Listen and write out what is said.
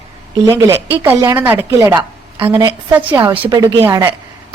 ഇല്ലെങ്കിലേ ഈ കല്യാണം നടക്കില്ലടാ. അങ്ങനെ സച്ചി ആവശ്യപ്പെടുകയാണ്.